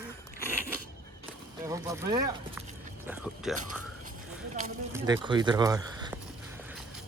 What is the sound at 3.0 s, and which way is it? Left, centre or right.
Music, centre.